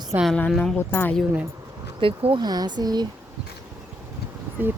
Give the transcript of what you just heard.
ซาร้านน้องโบต้าอยู่เนี่ยตึกคูหาสี่ สี่